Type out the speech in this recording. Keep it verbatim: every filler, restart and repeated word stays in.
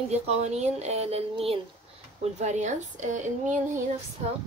عندي قوانين لل mean وال variance. ال mean هي نفسها.